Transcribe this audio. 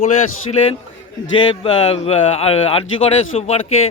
বলে আসছিলেন যে আরজিকরের সুপারকে।